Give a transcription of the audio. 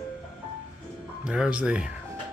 There's the